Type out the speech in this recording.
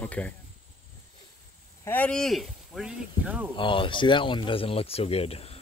Okay. Teddy! Where did he go? Oh, see, that one doesn't look so good.